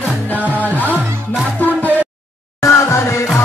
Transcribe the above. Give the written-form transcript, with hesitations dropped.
നാത്തൂൻ.